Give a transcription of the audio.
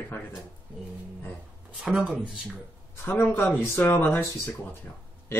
하게 된. 네. 사명감이 있으신가요? 사명감이 있어야만 할 수 있을 것 같아요.